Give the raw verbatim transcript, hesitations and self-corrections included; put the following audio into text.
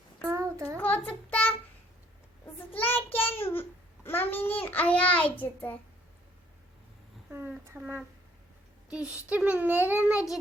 Ne oldu? Koltukta zıplarken Mami'nin ayağı acıdı. Ha, tamam. Düştü mü? Neren acıdı?